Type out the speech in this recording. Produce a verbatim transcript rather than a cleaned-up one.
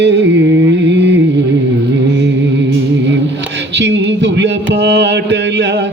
చిందుల పాటల.